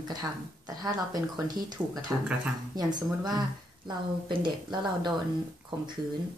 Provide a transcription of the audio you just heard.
กระทำแต่ถ้าเราเป็นคนที่ถูกกระทำ ถูกกระทำ อย่างสมมุติว่าเราเป็นเด็กแล้วเราโดนข่มขืน